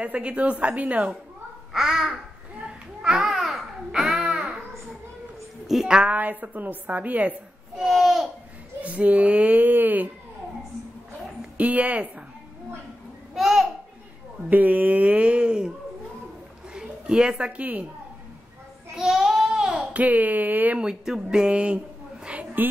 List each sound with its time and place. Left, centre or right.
0.0 s a woman's voice: right
1.7 s babbling: centre
5.7 s a woman's voice: centre
6.1 s a woman's voice: right
7.7 s babbling: centre
8.8 s speech: right
11.5 s speech: right
13.3 s babbling: centre
14.5 s a woman's voice: right
16.7 s speech: centre
18.9 s child singing: centre
19.9 s a woman's voice: right
20.8 s a woman's voice: centre; by 22.7 s right